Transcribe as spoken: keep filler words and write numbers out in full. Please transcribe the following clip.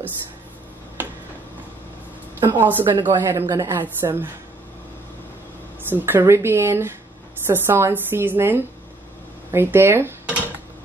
I'm also gonna go ahead, I'm gonna add some, some Caribbean Sazon seasoning right there.